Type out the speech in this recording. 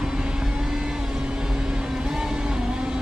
(no speech)